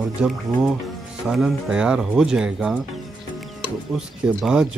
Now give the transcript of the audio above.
और जब वो सालन तैयार हो जाएगा तो उसके बाद।